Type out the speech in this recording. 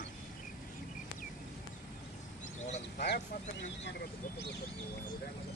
ನೋಡೋಣ, ಸಾಯಪ್ ಮಾತ್ರ ನೆನ್ಪು ಮಾಡಿರೋದು ಗೊತ್ತು ಗೊತ್ತು.